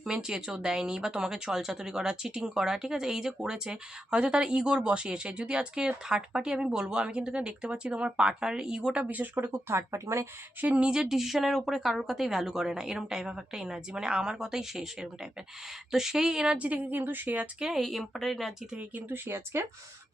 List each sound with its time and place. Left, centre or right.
0.0 s speech: centre
9.0 s a woman's voice: right
9.3 s speech: right
10.6 s speech: right
16.6 s a woman's voice: right
17.2 s a woman's voice: right
17.6 s speech: centre
17.8 s speech: centre
19.0 s speech: right